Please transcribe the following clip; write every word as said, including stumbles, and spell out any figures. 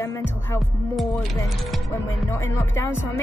Their mental health more than when we're not in lockdown. So I'm